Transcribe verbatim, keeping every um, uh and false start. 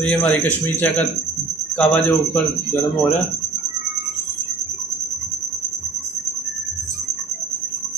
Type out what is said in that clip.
ये हमारी कश्मीर चाय का कावा जो ऊपर गर्म हो रहा है।